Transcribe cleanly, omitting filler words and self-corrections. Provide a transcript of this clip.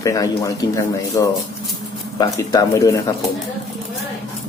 ไปหาอยู่หากินทางไหนก็ ฝากติดตามไว้ด้วยนะครับผม